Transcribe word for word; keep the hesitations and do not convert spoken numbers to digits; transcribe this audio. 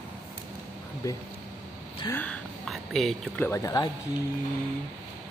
Habis. Habis, coklat banyak lagi.